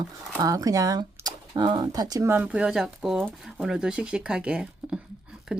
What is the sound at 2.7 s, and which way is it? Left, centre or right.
A woman's voice, centre.